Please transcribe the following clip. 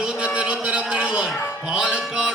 ചോദ്യത്തിന് ഉത്തരം നേടുവാൻ പാലക്കാട്.